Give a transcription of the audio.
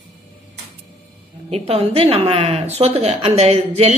இப்போ வந்து நம்ம சோத்துக்கு அந்த ஜெல்.